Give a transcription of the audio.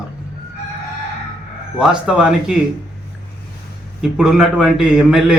వాస్తవానికి ఇప్పుడున్నటువంటి ఎమ్మెల్యే.